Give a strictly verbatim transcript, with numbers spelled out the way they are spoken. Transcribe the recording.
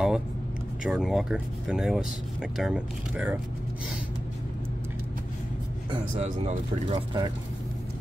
Jordan Walker, Venelis, McDermott, Vera. So that was another pretty rough pack.